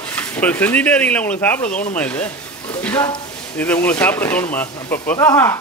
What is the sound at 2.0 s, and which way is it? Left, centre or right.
Speech, centre.